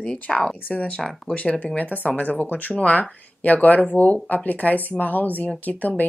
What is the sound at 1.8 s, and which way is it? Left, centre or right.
Speech, left.